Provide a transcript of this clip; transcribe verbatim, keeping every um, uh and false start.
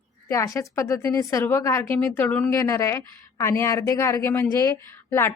ते अशाच पद्धतीने सर्व घारगे मी तळून घेणार आहे आणि अर्धे घारगे म्हणजे लाट.